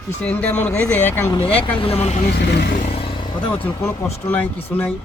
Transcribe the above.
স্টার্টিংটা মনে করেন এই যে এক আঙ্গুলে মনে করেন স্টার্টিং দিয়ে, কথা বলছেন, কোনো কষ্ট নাই, কিছু নাই।